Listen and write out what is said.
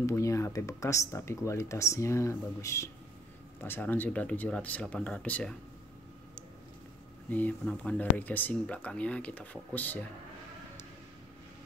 Punya HP bekas tapi kualitasnya bagus. Pasaran sudah 700-800 ya. Ini penampakan dari casing belakangnya, kita fokus ya.